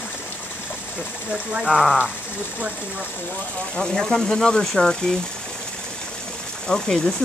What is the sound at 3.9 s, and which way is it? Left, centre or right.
Speech, centre.